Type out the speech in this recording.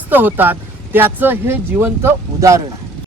होतात, त्याचं हे जिवंत उदाहरण आहे.